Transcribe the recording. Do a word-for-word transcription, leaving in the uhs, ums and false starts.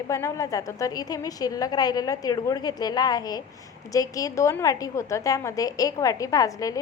बनवला जातो. तर इथे मी शिल्लक राहिलेलं तिळगुळ घेतलेला आहे, जे की दोन वाटी होतं, त्यामध्ये एक वाटी भाजलेले.